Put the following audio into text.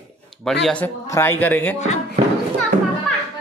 बढ़िया से फ्राई करेंगे।